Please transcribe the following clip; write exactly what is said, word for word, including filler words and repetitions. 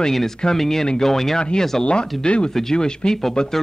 And is coming in and going out. He has a lot to do with the Jewish people, but they're